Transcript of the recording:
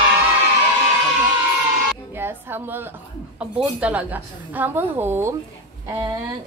Yes, humble abode talaga. Humble home. And